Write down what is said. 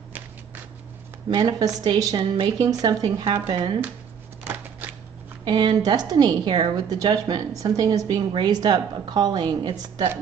Manifestation, making something happen. And destiny here with the Judgment. Something is being raised up, a calling. It's